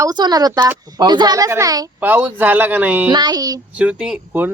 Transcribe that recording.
पाऊस होणार होता, ते पाऊस झाला का झालंच नाही. पाऊस झाला का नाही? नाही. श्रुती कोण?